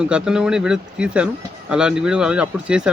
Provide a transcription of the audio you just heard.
గతంలో కూడా వీడియో తీశాను, అలాంటి వీడియో ఆల్రెడీ అప్పుడు చేశాను.